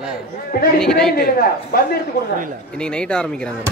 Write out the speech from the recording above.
இன்னைக்கு நைட்டு ஆரம்பிக்கிறாங்க.